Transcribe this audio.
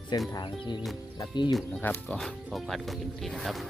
เส้นทางที่ลักกี้อยู่นะครับ ก็พอควานก็เห็นพอดีนะครับ